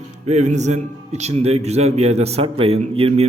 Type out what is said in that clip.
Ve evinizin içinde güzel bir yerde saklayın. 20.